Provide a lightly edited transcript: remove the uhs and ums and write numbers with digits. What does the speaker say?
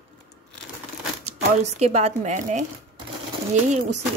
और उसके बाद मैंने यही उसी